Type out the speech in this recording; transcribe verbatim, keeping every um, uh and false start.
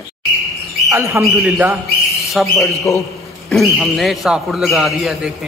अल्हम्दुलिल्लाह सब बर्ड्स को हमने साफ फूड लगा दिया है। देखें।